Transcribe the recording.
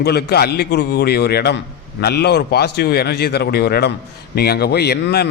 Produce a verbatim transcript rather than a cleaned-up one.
உங்களுக்கு அள்ளி கொடுக்கக்கூடிய ஒரு இடம், நல்ல ஒரு பாசிட்டிவ் எனர்ஜியை தரக்கூடிய ஒரு இடம். நீங்கள் அங்கே போய் என்ன